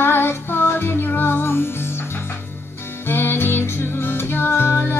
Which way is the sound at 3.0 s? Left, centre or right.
Left.